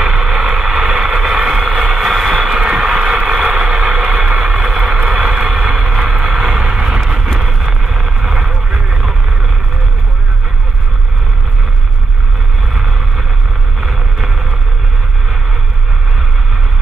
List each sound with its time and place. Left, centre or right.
0.2 s a sound: centre
1.3 s vehicle: centre
2.0 s vehicle: centre
2.5 s vehicle: right
3.7 s a sound: centre
4.4 s vehicle: centre
13.7 s vehicle: centre